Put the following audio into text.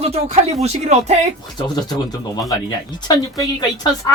저쪽 칼리 모시기를 어택! 어쩌고저쩌고는 좀 너무한 거 아니냐? 2600이니까 2400!